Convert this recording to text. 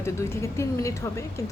2 থেকে 3 মিনিট হবে, কিন্তু।